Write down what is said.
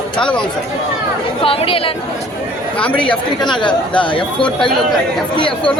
చాలా బాగుంది sir. Comedy ఎలా అనిపించింది? కామెడీ F3 కన్నా F4 టైంలో, F3 F4.